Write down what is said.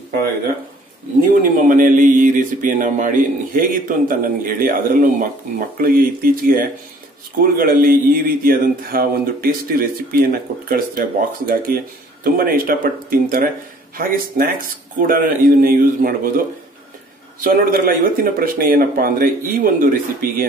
ಪರವಾಗಿದೆ. ನೀವು ನಿಮ್ಮ ಮನೆಯಲ್ಲಿ ಈ ರೆಸಿಪಿಯನ್ನ ಮಾಡಿ ಹೇಗಿತ್ತು ಅಂತ ನನ್ಗೆ ಹೇಳಿ. ಅದರಲ್ಲೂ ಮಕ್ಕಳಿಗೆ ಇತ್ತೀಚೆಗೆ ಸ್ಕೂಲ್ಗಳಲ್ಲಿ ಈ ರೀತಿಯಾದಂತಹ ಒಂದು ಟೇಸ್ಟಿ ರೆಸಿಪಿಯನ್ನ ಕೊಟ್ಟು ಕಳಿಸಿದ್ರೆ ಬಾಕ್ಸ್ಗೆ ಹಾಕಿ ತುಂಬಾನೇ ಇಷ್ಟಪಟ್ಟು ತಿಂತಾರೆ. ಹಾಗೆ ಸ್ನ್ಯಾಕ್ಸ್ ಕೂಡ ಇದನ್ನ ಯೂಸ್ ಮಾಡ್ಬೋದು. ಸೊ ನೋಡಿದ್ರಲ್ಲ, ಇವತ್ತಿನ ಪ್ರಶ್ನೆ ಏನಪ್ಪಾ ಅಂದ್ರೆ ಈ ಒಂದು ರೆಸಿಪಿಗೆ.